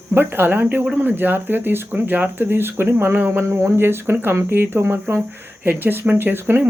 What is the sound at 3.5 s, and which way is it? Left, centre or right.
Speech, right.